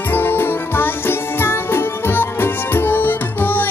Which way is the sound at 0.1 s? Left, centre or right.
Left.